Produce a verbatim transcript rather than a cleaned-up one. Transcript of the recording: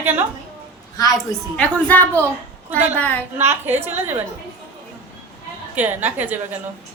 কেন? হাই কইছি। এখন যাবো, বাই বাই। না খেয়ে চলে যাবেন? কে না খেয়ে যাবে কেন?